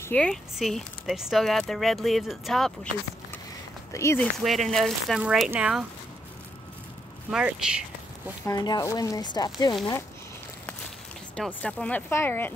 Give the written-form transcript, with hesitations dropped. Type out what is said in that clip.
Here, see, they've still got the red leaves at the top, which is the easiest way to notice them right now. March, we'll find out when they stop doing that. Just don't step on that fire ant.